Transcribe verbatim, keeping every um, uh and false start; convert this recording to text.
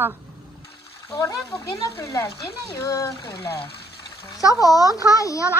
昨天不跟着回来，今天又回来。小凤她硬要拉。